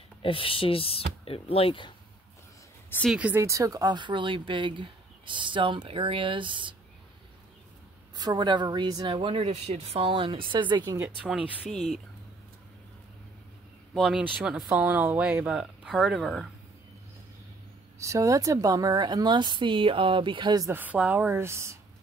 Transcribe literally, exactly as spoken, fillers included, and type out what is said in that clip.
If she's, like, see, 'cause they took off really big stump areas for whatever reason. I wondered if she had fallen. It says they can get twenty feet. Well, I mean, she wouldn't have fallen all the way, but part of her. So that's a bummer, unless the, uh, because the flowers